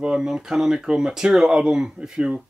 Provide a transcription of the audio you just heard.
Non-canonical material album, if you